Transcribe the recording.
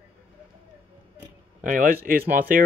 Anyways, here's my theory.